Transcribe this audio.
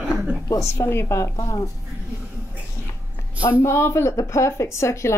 What's funny about that? I marvel at the perfect circularity.